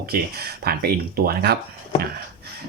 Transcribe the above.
เค ผ่านไปอีกหนึ่งตัวนะครับ